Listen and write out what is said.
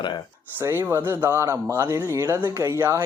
செய்வது தானம். அதில் இடது கையாக.